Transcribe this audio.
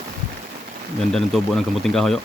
Ganda ng tubo ng kamuting kahoy, oh.